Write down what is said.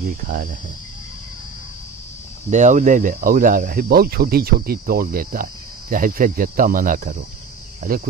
जी खा रहे हैं। ले और ले ले और आ रहा है, बहुत छोटी छोटी तोड़ देता है, चाहे से जितना मना करो। अरे।